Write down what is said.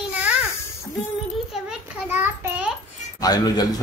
ना, अभी मेरी तबीयत खराब है। आज हम लोग जल्दी।